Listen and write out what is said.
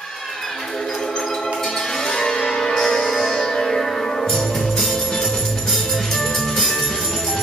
(no speech)